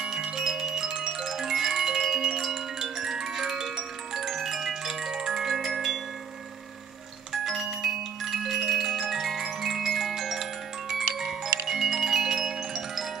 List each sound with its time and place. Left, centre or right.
0.0 s music: centre
7.4 s marimba: centre